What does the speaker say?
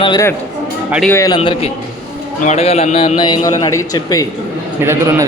విరాట్ అడిగి వేయాలి అందరికీ. నువ్వు అడగాలి, అన్న అన్న ఏం కావాలని అడిగి చెప్పేయి నీ దగ్గర ఉన్నది.